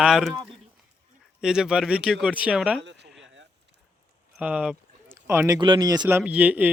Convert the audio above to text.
আর এই যে বারবিকিউ করছি আমরা, অনেকগুলো নিয়েছিলাম।